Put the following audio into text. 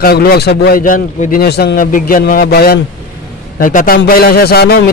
Kagluwag sa buhay dyan, pwede nyo siyang bigyan, mga bayan. Nagtatambay lang siya sa ano,